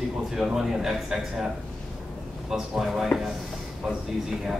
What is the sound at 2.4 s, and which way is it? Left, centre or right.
Speech, centre.